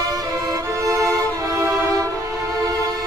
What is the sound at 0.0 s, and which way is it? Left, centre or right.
Music, right.